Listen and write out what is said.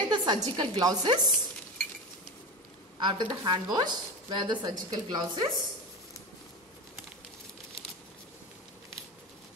The surgical gloves. After the hand wash, wear the surgical gloves.